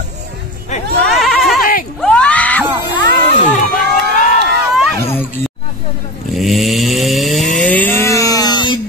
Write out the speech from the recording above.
Lagi.